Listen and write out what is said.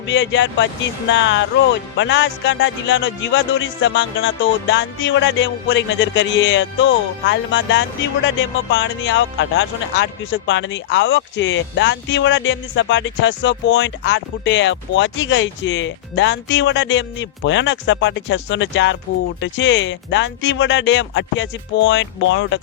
2025ના રોજ બનાસકાંઠા જિલ્લાનો જીવાદોરી સમાન ગણાતો દાંતીવાડા ડેમ ઉપર એક નજર કરીએ તો હાલમાં દાંતીવાડા ડેમમાં પાણીની આવક 1808 ક્યુસેક પાણીની આવક છે. દાંતીવાડા ડેમની સપાટી 600.8 ફૂટે પહોંચી ગઈ છે. દાંતીવાડા ડેમની ભયાનક સપાટી 604 ફૂટ છે. દાંતીવાડા ડેમ 88.92%